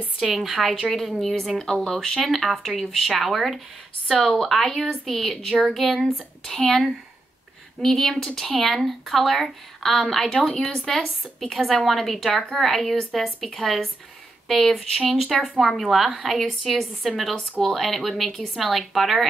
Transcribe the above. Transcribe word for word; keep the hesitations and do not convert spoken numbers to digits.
Staying hydrated and using a lotion after you've showered. So I use the Jergens Tan, medium to tan color. Um, I don't use this because I want to be darker. I use this because they've changed their formula. I used to use this in middle school and it would make you smell like butter.